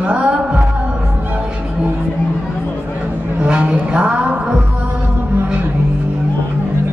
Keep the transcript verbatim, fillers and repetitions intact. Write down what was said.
Above my king, like aquamarine.